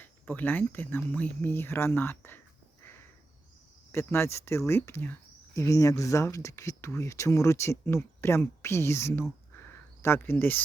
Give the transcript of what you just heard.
Погляньте на мій гранат. 15 липня, і він, як завжди, квітує. В цьому році, ну, прям пізно. Так, він десь.